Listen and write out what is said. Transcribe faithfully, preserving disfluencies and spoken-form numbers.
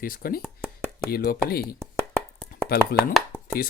తీసుకొని ఈ లోపలి పల్పులను తీసుకు.